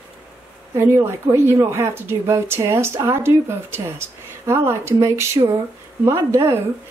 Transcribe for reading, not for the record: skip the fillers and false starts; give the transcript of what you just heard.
And you're like, well, you don't have to do both tests. I do both tests. I like to make sure my dough